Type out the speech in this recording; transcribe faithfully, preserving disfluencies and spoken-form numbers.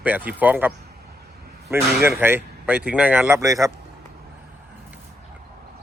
แปดสิบฟองครับ ไม่มีเงื่อนไข ไปถึงหน้างานรับเลยครับ